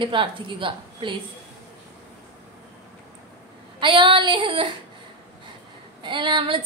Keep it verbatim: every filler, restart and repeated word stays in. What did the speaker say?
പ്രാർത്ഥിക്കുക പ്ലീസ്. അയ്യോ, നമ്മൾ.